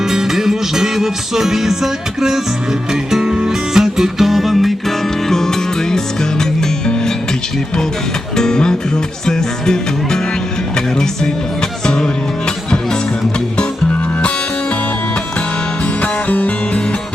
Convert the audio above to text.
Неможливо в собі закреслити закодований крапкорисками вічний поклик макро всесвіту, де розсипані зорі бризками.